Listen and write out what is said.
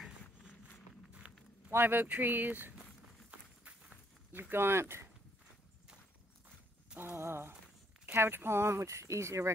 Live oak trees. You've got cabbage palm, which is easy to recognize.